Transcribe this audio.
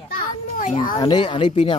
អានេះពីរនាក់។